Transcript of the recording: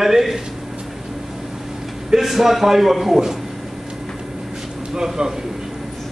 ܐܝܣܚܩ ܗܘܐ ܗܘܐ ܟܘܪܐ.